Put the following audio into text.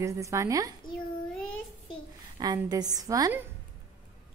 Is this one, yeah? And this one?